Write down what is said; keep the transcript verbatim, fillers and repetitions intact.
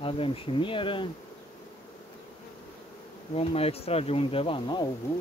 Avem și miere. Vom mai extrage undeva în august.